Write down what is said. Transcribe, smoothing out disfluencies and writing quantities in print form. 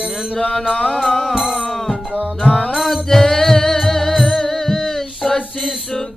নন্দন যে শশী।